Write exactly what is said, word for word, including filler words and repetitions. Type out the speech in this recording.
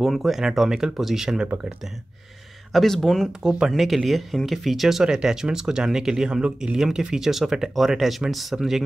Bone को anatomical position में पकड़ते हैं। अब इस बोन को पढ़ने के लिए, इनके फीचर्स और अटैचमेंट्स को जानने के लिए हम लोग इलियम के फीचर्स और अटैचमेंट्स समझेंगे।